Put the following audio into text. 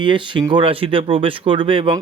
সিংহ রাশিতে প্রবেশ করবে এবং